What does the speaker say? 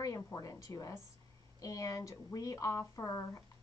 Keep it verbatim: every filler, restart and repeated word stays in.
Important to us, and we offer.